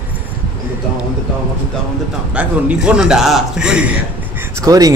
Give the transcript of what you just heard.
வந்துட்டான் வந்துட்டான் வந்துட்டான் வந்துட்டான். பேக்ரவுண்ட் நீ போடணும்டா. ஸ்கோரிங்க. ஸ்கோரிங்.